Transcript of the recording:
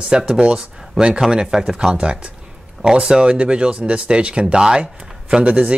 Susceptibles when come in infective contact. Also, individuals in this stage can die from the disease.